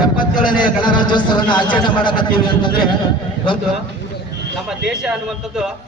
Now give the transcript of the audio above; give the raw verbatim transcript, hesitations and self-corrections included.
ಎಪ್ಪತ್ತೇಳನೇ ಗಣರಾಜ್ಯೋತ್ಸವವನ್ನು ಆಚರಣೆ ಮಾಡಕತ್ತೀವಿ ಅಂತಂದ್ರೆ, ಒಂದು ನಮ್ಮ ದೇಶ ಅನ್ನುವಂಥದ್ದು.